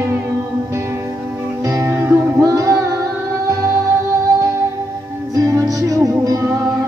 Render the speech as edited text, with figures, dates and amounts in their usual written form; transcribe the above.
Go on, do what you want.